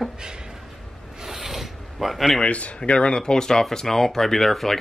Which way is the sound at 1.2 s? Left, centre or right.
Centre.